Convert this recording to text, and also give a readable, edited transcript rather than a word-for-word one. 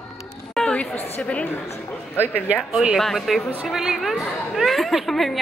Το ύφος της Ευελίνας. Όχι, παιδιά, όλοι έχουμε το ύφος της Ευελίνας. Με μια